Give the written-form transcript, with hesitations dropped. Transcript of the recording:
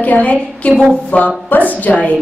क्या है कि वो वापस जाएगा।